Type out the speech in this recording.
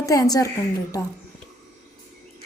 തേൻ ചേർക്കുന്നുണ്ട് കേട്ടോ.